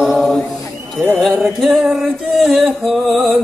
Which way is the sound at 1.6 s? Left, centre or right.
Centre.